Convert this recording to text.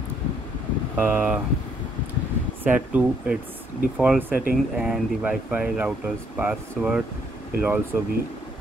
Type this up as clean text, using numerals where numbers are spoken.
set to its default setting, and the Wi-Fi router's password will also be